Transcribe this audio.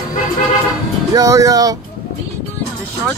Yo, yo. The short.